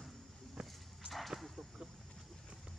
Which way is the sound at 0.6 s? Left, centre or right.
Right.